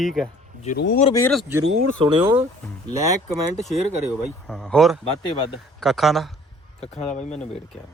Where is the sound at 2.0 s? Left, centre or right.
Centre.